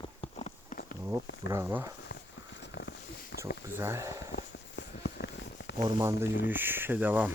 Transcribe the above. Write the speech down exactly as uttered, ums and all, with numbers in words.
Hop, bravo. Çok güzel. Ormanda yürüyüşe devam.